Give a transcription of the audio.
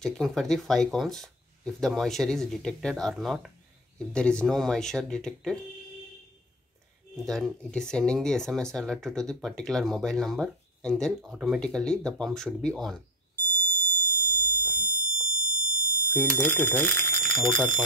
Checking for the 5 counts if the moisture is detected or not. If there is no moisture detected, then it is sending the SMS alert to the particular mobile number, and then automatically the pump should be on. Field date dry motor pump.